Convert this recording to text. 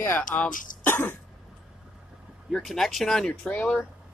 Yeah, your connection on your trailer.